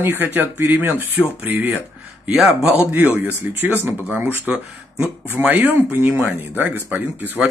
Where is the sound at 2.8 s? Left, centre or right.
Right.